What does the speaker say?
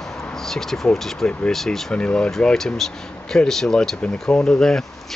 60-40 split rear seats for any larger items. Courtesy light up in the corner there.